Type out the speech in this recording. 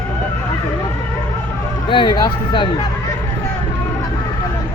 দেখ আসতেছি আমি।